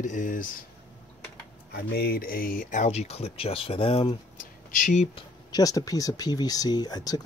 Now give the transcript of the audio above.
Is I made a algae clip just for them. Cheap, just a piece of PVC. I took